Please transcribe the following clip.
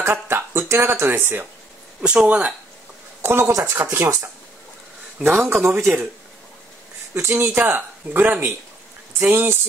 かった。売ってなかったんですよ。しょうがない。この子たち買ってきました。なんか伸びてる。うちにいたグラミー、全員死